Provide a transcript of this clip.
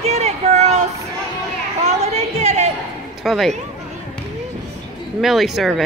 Get it, girls. Call it and get it. 12-8. Millie serving.